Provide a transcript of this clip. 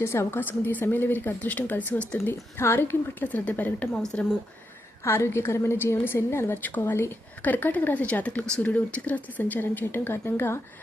చేసే అవకాశం ఉంది. ఈ సమయంలో వీరికి అదృష్టం కలిసి వస్తుంది. ఆరోగ్యం పట్ల శ్రద్ధ పెరగటం అవసరము. ఆరోగ్యకరమైన జీవనశైలిని అలవర్చుకోవాలి. కర్కాటక రాశి జాతకులకు సూర్యుడు వృశ్చిక రాశి సంచారం చేయటం కారణంగా